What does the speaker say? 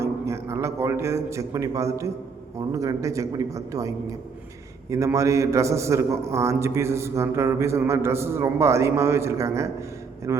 வாங்கிக்கோங்க. நல்லா குவாலிட்டியாக செக் பண்ணி பார்த்துட்டு, ஒன்றுக்கு ரெண்டு டைம் செக் பண்ணி பார்த்துட்டு வாங்கிக்கோங்க. இந்த மாதிரி ட்ரெஸ்ஸஸ் இருக்கும். 5 pieces 100 rupees. இந்த மாதிரி ட்ரெஸ்ஸஸ் ரொம்ப அதிகமாகவே வச்சுருக்காங்க.